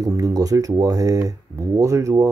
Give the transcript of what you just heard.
굽는 것을 좋아해. 무엇을 좋아?